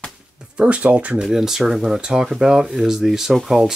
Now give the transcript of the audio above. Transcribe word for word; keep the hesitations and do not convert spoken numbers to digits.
The first alternate insert I'm going to talk about is the so-called